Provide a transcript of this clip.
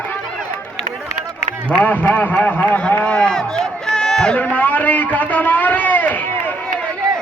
കളി മാറി, കഥ മാറി.